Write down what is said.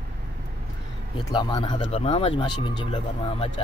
يطلع معنا هذا البرنامج، ماشي. بنجيب له برنامج.